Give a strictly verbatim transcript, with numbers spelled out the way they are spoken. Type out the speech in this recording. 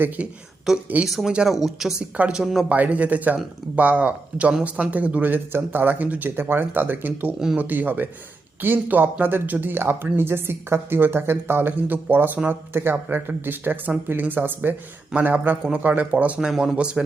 দেখি তো এই সময় যারা উচ্চশিক্ষার জন্য বাইরে যেতে চান বা জন্মস্থান থেকে দূরে যেতে চান, তারা কিন্তু যেতে পারেন, তাদের কিন্তু উন্নতিই হবে। কিন্তু আপনাদের যদি আপনি নিজে শিক্ষার্থী হয়ে থাকেন, তাহলে কিন্তু পড়াশোনার থেকে আপনার একটা ডিস্ট্র্যাকশান ফিলিংস আসবে, মানে আপনার কোনো কারণে পড়াশোনায় মন বসবে।